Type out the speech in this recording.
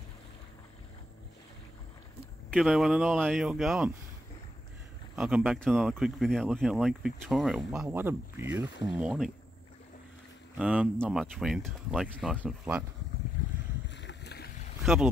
G'day one and all, how you all going? Welcome back to another quick video looking at Lake Victoria. Wow, what a beautiful morning. Not much wind, lake's nice and flat. A couple of